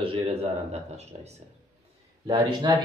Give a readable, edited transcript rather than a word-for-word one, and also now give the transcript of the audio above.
ژێرە جاران داتاشراوی سەر. لاریش نابی.